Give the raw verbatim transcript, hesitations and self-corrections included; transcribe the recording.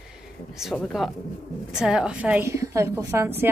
That's what we got uh, off a local fancy.